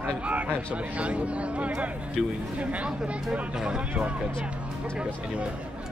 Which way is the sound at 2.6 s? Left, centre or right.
Right.